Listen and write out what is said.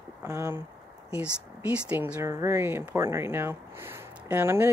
These bee stings are very important right now. And I'm going to